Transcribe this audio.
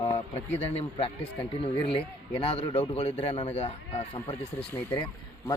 ಪ್ರತಿದಿನ ನಿಮ್ಮ practice continue ಇರಲಿ. ಏನಾದರೂ ಡೌಟ್ಗಳಿದ್ದರೆ ನನಗೆ ಸಂಪರ್ಕಿಸ್ರಿ ಸ್ನೇಹಿತರೆ. ಮತ್ತು.